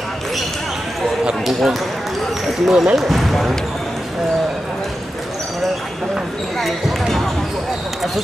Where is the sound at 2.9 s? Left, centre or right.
Centre.